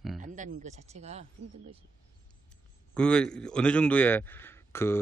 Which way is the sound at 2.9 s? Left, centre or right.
Centre.